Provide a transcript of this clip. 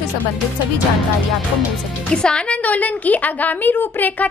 से संबंधित सभी जानकारी आपको मिल सके। किसान आंदोलन की आगामी रूपरेखा।